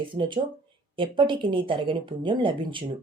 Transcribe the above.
చేసినచో ఎప్పటికినీ తరగని పుణ్యం లభించును.